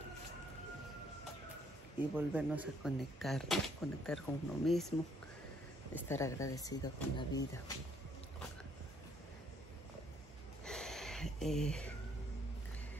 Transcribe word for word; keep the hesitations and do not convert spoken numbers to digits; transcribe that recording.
Y volvernos a conectar, ¿no? Conectar con uno mismo, estar agradecido con la vida. Eh,